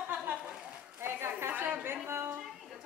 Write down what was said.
I got Cash App, Venmo.